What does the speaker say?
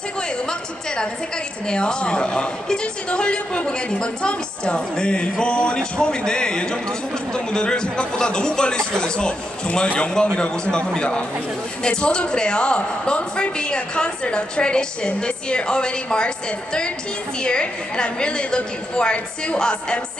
최고의 음악 축제라는 생각이 드네요. 맞습니다. 희준 씨도 헐리우드볼 공연 이번 처음이시죠? 네, 이번이 처음인데 예전부터 서고 싶었던 무대를 생각보다 너무 빨리 서게 돼서 정말 영광이라고 생각합니다. 네, 저도 그래요. Known for being a concert of tradition, this year already marks its 13th year, and I'm really looking forward to us MC.